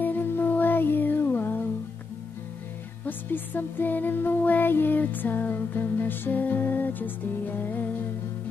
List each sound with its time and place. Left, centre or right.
0.0 s music: left
3.1 s music: left